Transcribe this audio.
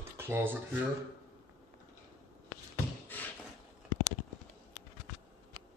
The closet here.